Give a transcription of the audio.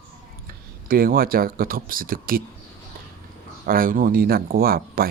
เกรงว่าจะกระทบเศรษฐกิจ อะไรโน่นนี่นั่นก็ว่าไป